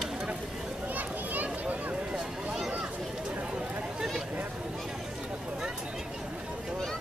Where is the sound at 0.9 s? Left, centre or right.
Right.